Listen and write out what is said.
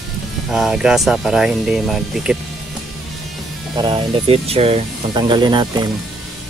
Grasa para hindi magdikit. Para in the future, kung tanggalin natin,